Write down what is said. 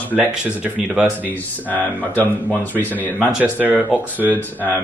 Lectures at different universities. I've done ones recently in Manchester, Oxford,